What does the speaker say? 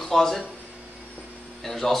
Closet, and there's also